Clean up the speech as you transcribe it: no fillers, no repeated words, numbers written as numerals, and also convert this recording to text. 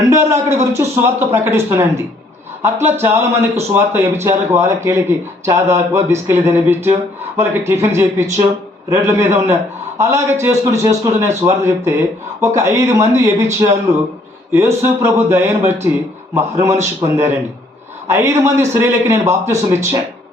రెండో రాకడ గురించి సువార్త ప్రకటిస్తున్నాండి. అట్లా చాలా మందికి సువార్త వ్యభిచారులకు వాళ్ళకి వీళ్ళకి చాదాకు బిస్కెట్లు తినిపించు, వాళ్ళకి టిఫిన్ చేయించు, రోడ్ల మీద ఉన్న అలాగే చేసుకుంటూ చేసుకుంటూ నేను సువార్త చెప్తే ఒక 5 మంది వ్యభిచారులు యేసు ప్రభు దయను బట్టి మారు మనసు పొందారండి. 5 మంది స్త్రీలకి నేను బాప్తిసం ఇచ్చాను.